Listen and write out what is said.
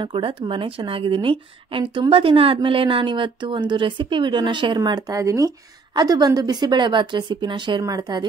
ಕೂಡ ತುಂಬಾ ಚೆನ್ನಾಗಿದ್ದೀನಿ. ಆ್ಯಂಡ್ ತುಂಬ ದಿನ ಆದಮೇಲೆ ನಾನಿವತ್ತು ಒಂದು ರೆಸಿಪಿ ವಿಡಿಯೋನ ಶೇರ್ ಮಾಡ್ತಾ ಇದ್ದೀನಿ. ಅದು ಬಂದು ಬಿಸಿಬೇಳೆಬಾತ್ ರೆಸಿಪಿನ ಶೇರ್ ಮಾಡ್ತಾ ಇದ್ದೀನಿ.